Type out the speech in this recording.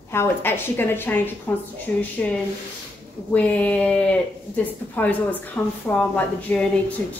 How it's actually going to change the constitution, where this proposal has come from, like the journey to